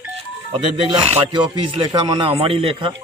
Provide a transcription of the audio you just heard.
ওদের দেখলাম party office লেখা, মানে আমারই লেখা।